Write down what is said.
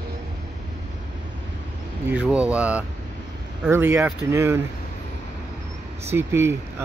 Usual early afternoon CP.